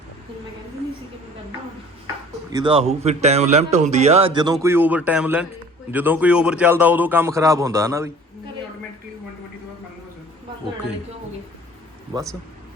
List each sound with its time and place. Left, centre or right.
2.5 s a man's voice: centre